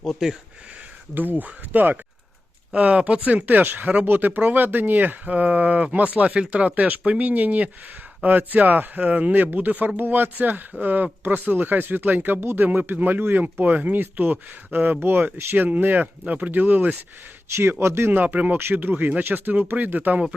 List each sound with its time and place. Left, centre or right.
1.1 s speech: right
2.7 s speech: centre
17.5 s speech: right